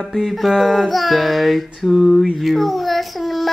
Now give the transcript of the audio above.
Happy birthday to you.